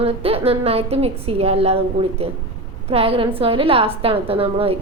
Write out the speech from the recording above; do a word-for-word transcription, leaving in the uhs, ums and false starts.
എന്നിട്ട് നന്നായിട്ട് മിക്സ് ചെയ്യുക എല്ലാതും കൂടിയിട്ട്. ഫ്രാഗ്രൻസ് ഓയിൽ ലാസ്റ്റാണ് കേട്ടോ നമ്മൾ.